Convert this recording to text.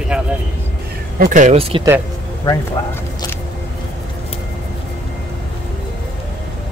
How that is. Okay, let's get that rainfly.